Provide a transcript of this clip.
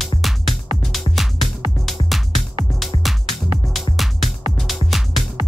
(no speech)